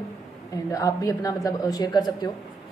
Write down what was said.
And आप भी अपना मतलब शेयर कर सकते हो।